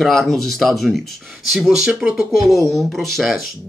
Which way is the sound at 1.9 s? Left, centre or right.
Centre.